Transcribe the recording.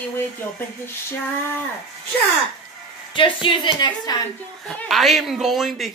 With your best shot. Shot. Just use it next time. I am going to.